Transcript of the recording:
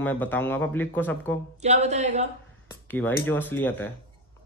मैं बताऊंगा पब्लिक को सबको। क्या बताएगा? कि भाई जो असलियत है।